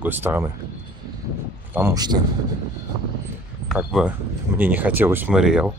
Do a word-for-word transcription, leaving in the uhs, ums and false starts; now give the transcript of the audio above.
Другой стороны. Потому что, как бы мне не хотелось в Марий Эл.